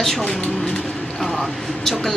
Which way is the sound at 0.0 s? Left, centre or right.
Centre.